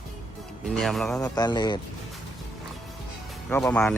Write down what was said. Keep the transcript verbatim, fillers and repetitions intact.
มีเนียมแล้วก็สแตนเลส ก็ประมาณ